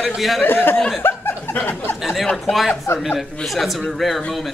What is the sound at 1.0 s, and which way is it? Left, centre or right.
Chuckle, left.